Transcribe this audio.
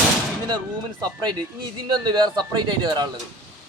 ഇതിന്റെ റൂമിന് സെപ്പറേറ്റ്. ഇനി ഇതിന്റെ ഒന്ന് വേറെ സെപ്പറേറ്റ് ആയിട്ട് വരാനുള്ളത്.